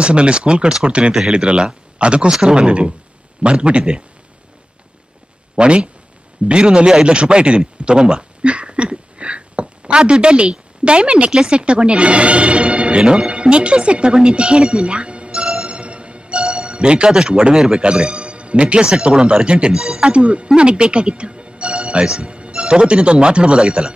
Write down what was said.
ನಲ್ಲಿ ಸ್ಕೂಲ್ ಕಟ್ಸ್ಕೊಡ್ತೀನಿ ಅಂತ ಹೇಳಿದ್ರಲ್ಲ, ಅದಕ್ಕೋಸ್ಕರ ಬಂದಿದ್ದೀವಿ. ಮರ್ತ್ಬಿಟ್ಟಿದ್ದೆ. ವಾಣಿ, ಬೀರುನಲ್ಲಿ 5 ಲಕ್ಷ ರೂಪಾಯಿ ಇಟ್ಟಿದ್ದೀನಿ, ತಗೊಂಬ. ಆ ದುಡ್ಡಲ್ಲಿ diamond necklace set ತಗೊಂಡೆ ನಾನು. ಏನು? ನೆಕ್ಲೆಸ್ ಸೆಟ್ ತಗೊಂಡೆ ಅಂತ ಹೇಳಿದ್ನಲ್ಲ. ಬೇಕಾದಷ್ಟು ಒಡವೆ ಇರ್ಬೇಕಾದ್ರೆ ನೆಕ್ಲೆಸ್ ಸೆಟ್ ತಗೊಳ್ಳೋಂತ ಅರ್ಜೆಂಟ್ ಏನಿತ್ತು? ಅದು ನನಗ್ ಬೇಕಾಗಿತ್ತು. ಆಯ್ಸಿ, ತಗೋತೀನಿ ಅಂತ ಒಂದು ಮಾತಾಡ್ಬೋದಾಗಿತ್ತಲ್ಲ.